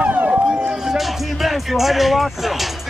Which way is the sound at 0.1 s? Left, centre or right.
Right.